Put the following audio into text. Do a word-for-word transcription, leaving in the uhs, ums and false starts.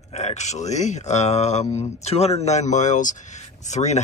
Actually, um, two hundred nine miles, three and a